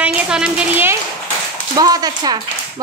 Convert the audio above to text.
आएंगे सोनम के लिए, बहुत अच्छा।